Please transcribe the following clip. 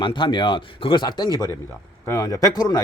많다면 그걸 싹 당겨 버립니다. 그냥 이제 100%나.